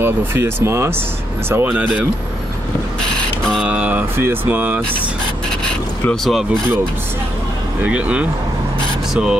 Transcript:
We have a face mask. It's a one of them. Face mask plus we have a gloves. You get me? So.